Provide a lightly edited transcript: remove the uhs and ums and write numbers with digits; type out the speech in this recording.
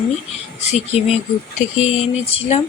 আমি সিকিমে ঘুরতে গিয়ে এনেছিলাম।